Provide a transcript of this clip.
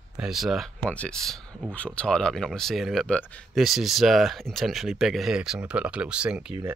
There's once it's all sort of tied up, you're not going to see any of it, but this is intentionally bigger here because I'm going to put like a little sink unit.